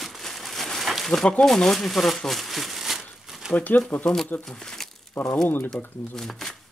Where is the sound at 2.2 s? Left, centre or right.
Centre.